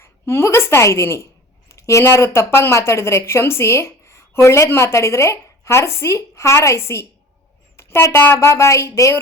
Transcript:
ಮುಗಿಸ್ತಾ ಇದ್ದೀನಿ. ಏನಾದ್ರು ತಪ್ಪಾಗಿ ಮಾತಾಡಿದರೆ ಕ್ಷಮಿಸಿ, ಒಳ್ಳೇದು ಮಾತಾಡಿದರೆ ಹರಸಿ ಹಾರೈಸಿ. ಟಾಟಾ, ಬಾಯ್. ದೇವ್ರ.